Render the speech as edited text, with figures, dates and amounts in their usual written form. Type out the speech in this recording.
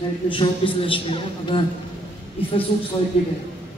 Fällt mir schon ein bisschen schwer, aber ich versuche es heute wieder.